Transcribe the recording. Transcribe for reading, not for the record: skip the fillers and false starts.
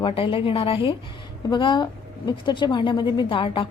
वाटायला घेणार आहे. हे बघा, मिक्सरच्या भांड्यामध्ये मी डाळ टाकून.